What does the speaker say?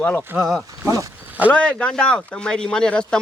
હાલો. હા હા, હાલો. હાલો એ ગાંડા, તમારી માને રસ્તા.